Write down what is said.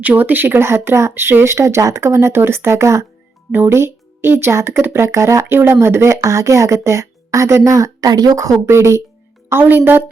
ಜ್ಯೋತಿಷಿಗಳ ಹತ್ರ ಶ್ರೇಷ್ಠ ಜಾತಕವನ್ನ ತೋರಿಸಿದಾಗ, ನೋಡಿ, ಈ ಜಾತಕದ ಪ್ರಕಾರ ಇವಳ ಮದುವೆ ಆಗೇ ಆಗತ್ತೆ, ಅದನ್ನ ತಡೆಯೋಕ್ ಹೋಗ್ಬೇಡಿ, ಅವಳಿಂದ.